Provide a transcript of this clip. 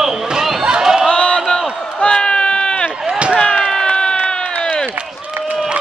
Oh no! Hey! Hey!